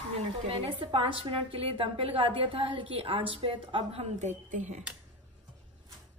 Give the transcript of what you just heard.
Minute. तो मैंने इसे 5 मिनट के लिए दम पे लगा दिया था हल्की आंच पे। तो अब हम देखते हैं।